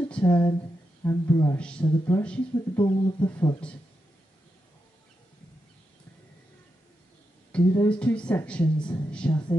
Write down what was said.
Turn and brush. So the brush is with the ball of the foot. Do those two sections, chasse.